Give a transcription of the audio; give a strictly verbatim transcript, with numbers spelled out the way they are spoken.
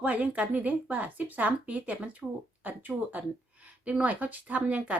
ว่ายังกันนี่เด้ว่าสิบสามปีแต่มันชูอันชูอันเด็กน้อยเขาทำยังกัน.